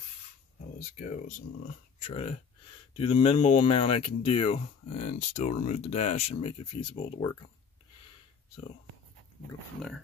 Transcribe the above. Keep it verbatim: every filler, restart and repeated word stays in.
How this goes. I'm gonna try to do the minimal amount I can do and still remove the dash and make it feasible to work on. So we'll go from there.